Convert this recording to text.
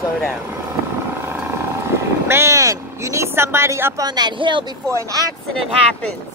Slow down. Man, you need somebody up on that hill before an accident happens.